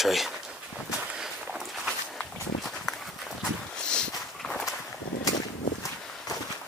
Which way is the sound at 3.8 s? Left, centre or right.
Centre.